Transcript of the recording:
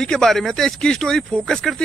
के बारे में। तो इसकी स्टोरी फोकस करती।